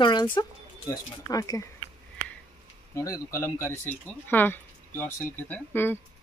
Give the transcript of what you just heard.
ನೋಡೋಣ sir. Yes madam. Okay. ನೋಡಿ, ಇದು ಕಲಂಕಾರಿ silk. Pure silk ಇದೆ.